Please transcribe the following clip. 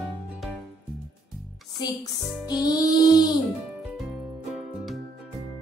16.